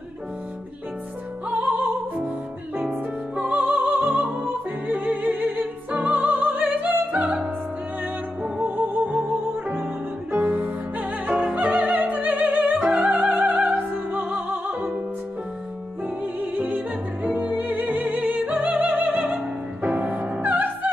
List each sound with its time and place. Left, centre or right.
3.3 s music: centre
3.7 s music: right
4.3 s opera: right
8.6 s music: right
10.3 s music: right
12.8 s music: right
16.3 s music: right